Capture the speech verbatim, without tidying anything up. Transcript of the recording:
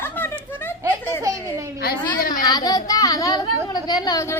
என்ன செய்வீங்க? அதான் அதாலதான் உங்களை பேர்ல அவங்க.